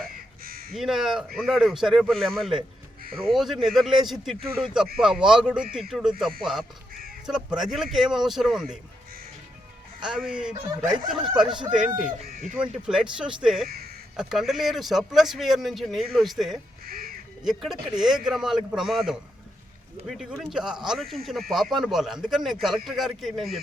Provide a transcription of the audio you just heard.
ఈయన ఉన్నాడు సర్వేపల్లి ఎమ్మెల్యే, రోజు నిద్రలేసి తిట్టుడు తప్ప, వాగుడు తిట్టుడు తప్ప అసలు ప్రజలకు ఏం అవసరం ఉంది? అవి రైతుల పరిస్థితి ఏంటి? ఇటువంటి ఫ్లడ్స్ వస్తే ఆ కండలేరు సర్ప్లస్ వియర్ నుంచి నీళ్లు వస్తే ఎక్కడెక్కడ ఏ గ్రామాలకు ప్రమాదం, వీటి గురించి ఆలోచించిన పాపాను పోలే. అందుకని నేను కలెక్టర్ గారికి నేను